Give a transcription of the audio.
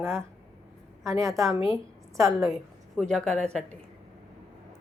आणि आता आम्ही चाललोय पूजा करायसाठी.